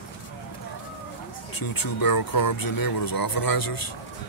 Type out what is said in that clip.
Two two-barrel carbs in there with those Offenhausers.